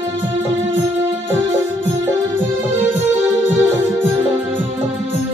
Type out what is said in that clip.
(no speech)